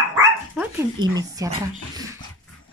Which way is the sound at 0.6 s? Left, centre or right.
Centre.